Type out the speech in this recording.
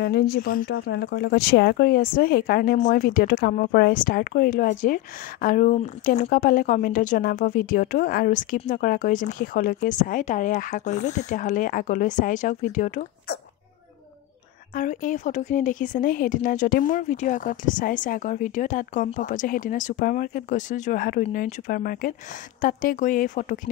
দৈনন্দিন জীৱনটো আপোনালোকৰ লগত শ্বেয়াৰ কৰি আছোঁ, সেইকাৰণে মই ভিডিঅ'টো কামৰ পৰাই ষ্টাৰ্ট কৰিলোঁ আজিৰ। আৰু কেনেকুৱা পালে কমেণ্টত জনাব ভিডিঅ'টো, আৰু স্কিপ নকৰাকৈ যেন শেষলৈকে চাই তাৰে আশা কৰিলোঁ। তেতিয়াহ'লে আগলৈ চাই যাওক ভিডিঅ'টো। আৰু এই ফটোখিনি দেখিছেনে? সেইদিনা যদি মোৰ ভিডিঅ' আগত চাইছে, আগৰ ভিডিঅ', তাত গম পাব যে সেইদিনা ছুপাৰ মাৰ্কেট গৈছিলোঁ, যোৰহাট উন্নয়ন ছুপাৰ মাৰ্কেট। তাতে গৈ এই ফটোখিনি।